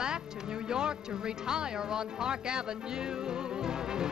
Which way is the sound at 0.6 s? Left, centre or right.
Right.